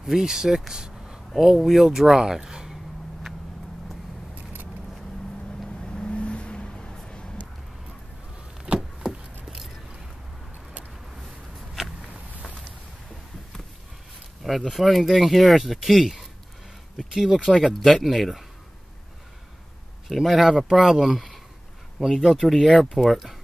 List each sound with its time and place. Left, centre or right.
0.0 s speech: centre
0.8 s a sound: centre
1.4 s speech: centre
2.7 s a sound: centre
5.8 s vehicle: left
8.7 s vehicle: right
9.0 s a sound: centre
14.7 s speech: centre
20.1 s speech: centre